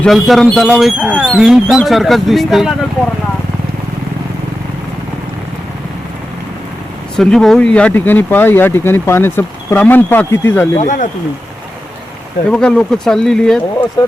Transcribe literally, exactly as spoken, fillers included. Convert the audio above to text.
जलतरण तलाव एक स्विमिंग पूल सारखंच दिसतंय. लागेल पोरांना. संजू भाऊ, या ठिकाणी पहा, या ठिकाणी पाण्याचं प्रमाण पहा किती झालेलं आहे. बघा ना तुम्ही. हे बघा, लोक चाललेली आहेत. हो सर.